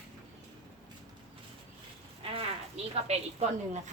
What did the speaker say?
นี่ก็เป็นอีกต้นหนึ่งนะคะ